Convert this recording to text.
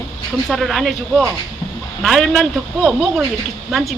검사를 안 해주고 말만 듣고 목을 이렇게 만지면.